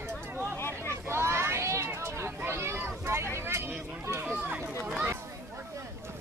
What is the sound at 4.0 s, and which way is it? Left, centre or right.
Run, right.